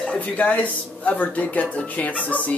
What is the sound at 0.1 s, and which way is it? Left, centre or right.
Speech, left.